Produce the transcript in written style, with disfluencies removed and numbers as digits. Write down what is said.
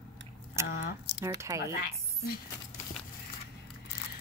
Our tights.